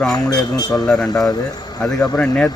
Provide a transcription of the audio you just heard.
அவங்களும் எதுவும் சொல்ல. ரெண்டாவது அதுக்கப்புறம் நேற்று.